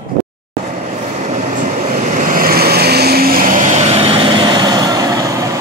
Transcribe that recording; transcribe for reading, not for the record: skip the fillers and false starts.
(no speech)